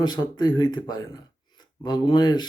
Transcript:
সত্ত্বই হইতে পারে না। ভগবানের।